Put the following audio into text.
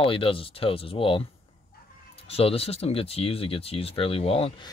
All he does is tows as well. So the system gets used, it gets used fairly well. And